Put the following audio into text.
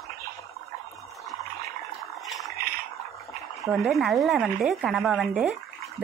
இப்போ வந்து நல்லா வந்து கனவா வந்து